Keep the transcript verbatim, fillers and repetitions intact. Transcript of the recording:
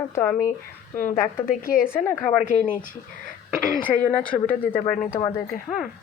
তো আমি ডাক্তার দেখিয়ে এসে না খাবার খেয়ে নিয়েছি, সেই জন্য আর ছবিটা দিতে পারিনি তোমাদেরকে। হুম।